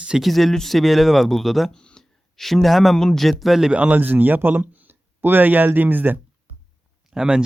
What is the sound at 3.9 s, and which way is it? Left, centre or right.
Speech, right.